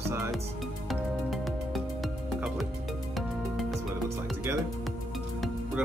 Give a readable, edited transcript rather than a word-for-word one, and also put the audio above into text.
Sides, couple it. That's what it looks like together. We're